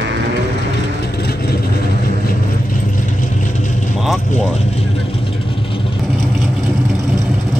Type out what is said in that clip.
Mach 1.